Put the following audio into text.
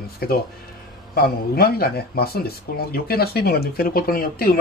ですけど、旨味がね、増すんです。この余計な水分が抜けることによって旨